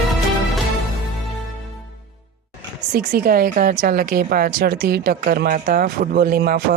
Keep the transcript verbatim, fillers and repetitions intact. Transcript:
શિક્ષિકાએ car ચાલકે પાછળથી ટક્કર મારતા ફૂટબોલની માફક.